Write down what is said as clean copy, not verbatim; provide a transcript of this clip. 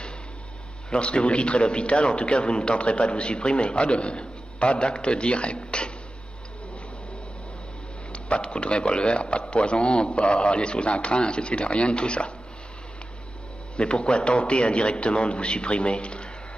Lorsque vous quitterez l'hôpital, en tout cas, vous ne tenterez pas de vous supprimer. Pas d'acte direct. Pas de coup de revolver, pas de poison, pas aller sous un train, ainsi de suite, rien de tout ça. Mais pourquoi tenter indirectement de vous supprimer?